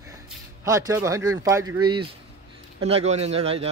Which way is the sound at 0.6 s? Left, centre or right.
Centre.